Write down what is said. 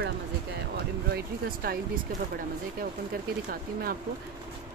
बड़ा मज़े का है और एम्ब्रॉयडरी का स्टाइल भी इसके ऊपर बड़ा मज़े का है। ओपन करके दिखाती हूँ मैं आपको।